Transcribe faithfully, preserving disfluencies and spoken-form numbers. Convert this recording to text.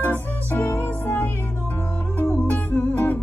色彩のブルース。